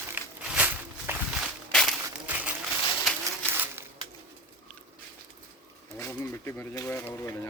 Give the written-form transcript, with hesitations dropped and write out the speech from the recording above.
റബ്ബറൊന്നും വെട്ടി മറിഞ്ഞു പോയ റബ്ബറുമല്ല.